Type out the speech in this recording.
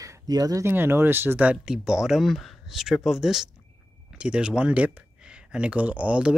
The other thing I noticed is that the bottom strip of this, see, there's one dip and it goes all the way.